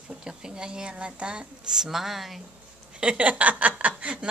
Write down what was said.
Put your finger here like that. Smile.